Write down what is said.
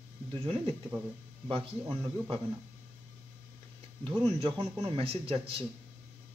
দুজনে দেখতে পাবে, বাকি অন্য কেউ পাবে না। ধরুন যখন কোনো মেসেজ যাচ্ছে।